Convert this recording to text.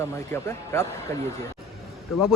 માહિતી આપણે પ્રાપ્ત કરીએ છીએ. તો બાપુ.